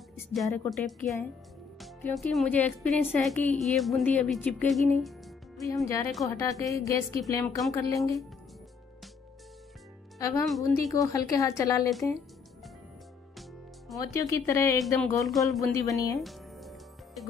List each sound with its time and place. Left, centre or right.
0.3 s speech: centre
6.6 s speech: centre
10.1 s speech: centre
13.9 s speech: centre
16.2 s music: centre